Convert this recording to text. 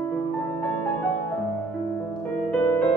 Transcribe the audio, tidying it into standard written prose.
(no speech)